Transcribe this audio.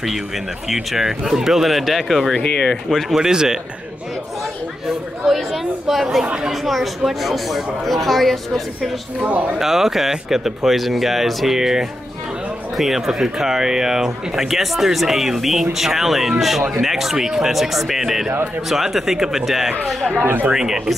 For you in the future. We're building a deck over here. What is it? Poison, but the Guzma switch this Lucario is supposed to finish them off. Oh, okay. Got the poison guys here. Clean up with Lucario. I guess there's a league challenge next week that's expanded. So I have to think of a deck and bring it, because